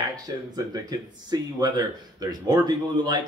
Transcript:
Reactions and to see whether there's more people who like